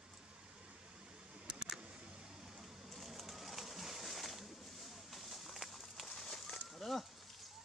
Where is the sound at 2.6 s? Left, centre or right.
Centre.